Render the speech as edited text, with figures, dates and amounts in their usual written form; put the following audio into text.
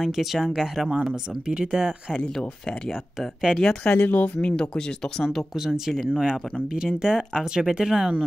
Keçən qəhrəmanımızın biri də Xəlilov Fəryaddır. Fəryad Xəlilov 1999-cu ilin noyabrının 1-də Ağcabədi rayonunun